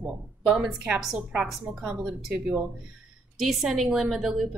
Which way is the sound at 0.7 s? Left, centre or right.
Centre.